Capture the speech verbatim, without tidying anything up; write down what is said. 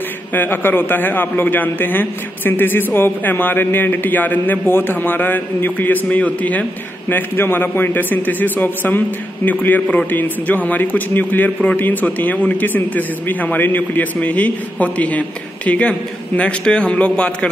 अकर होता है, आप लोग जानते हैं। Synthesis of m R N A and t R N A both हमारा न्यूक्लियस में ही होती है। नेक्स्ट जो हमारा पॉइंट है synthesis of some nuclear proteins, जो हमारी कुछ न्यूक्लियर प्रोटीन्स होती हैं उनकी सिंथेसिस भी हमारे न्यूक्लियस में ही होती है, ठीक है। नेक्स्ट हम लोग बात करते